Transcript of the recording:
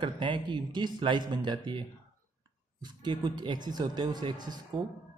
करते हैं कि उनकी स्लाइस बन जाती है। उसके कुछ एक्सिस होते हैं, उस एक्सिस को।